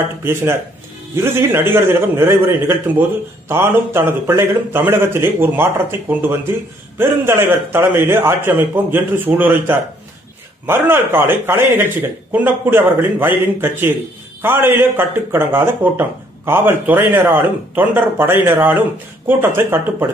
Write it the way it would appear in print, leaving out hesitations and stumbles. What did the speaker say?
பேசினார். இறுதியில் நடிகர் திலகம் நிறைவுரை நிகழ்த்தும் போது தானும் தனது பிள்ளைகளும் தமிழகத்திலே ஒரு மாற்றத்தை கொண்டு வந்து பெருந்தலைவர் தலைமையிலே ஆட்சி அமைப்போம் என்று சூளுரைத்தார். மறுநாள் காலை கலை நிகழ்ச்சிகள், குன்னக்குடி அவர்களின் வயலின் கச்சேரி. காலையிலே கட்டுக்கடங்காத கூட்டம். காவல்துறையினராலும் தொண்டர் படையினராலும் கூட்டத்தை கட்டுப்படுத்த.